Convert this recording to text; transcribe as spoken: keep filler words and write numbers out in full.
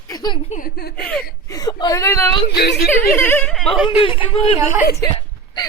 Arkadaşlar bakın gözlüğümü kırdı. Bakın gözlüğümü kırdı. Yalancı.